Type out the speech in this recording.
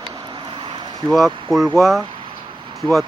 기와골과 기와.